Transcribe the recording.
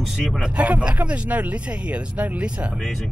See it when I park up. How come there's no litter here? There's no litter. Amazing.